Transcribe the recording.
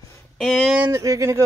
And we're going to go